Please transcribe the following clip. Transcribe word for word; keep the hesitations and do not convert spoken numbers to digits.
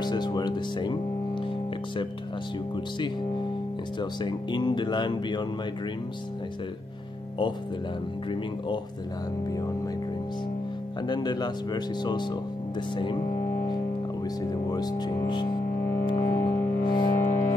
Verses were the same, except, as you could see, instead of saying "in the land beyond my dreams," I said "of the land," dreaming of the land beyond my dreams. And then the last verse is also the same. Obviously the words change.